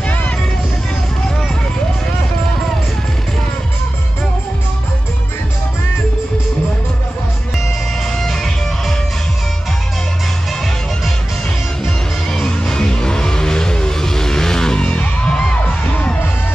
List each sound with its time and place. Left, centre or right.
0.0 s vehicle: left
8.2 s music: centre
12.3 s music: centre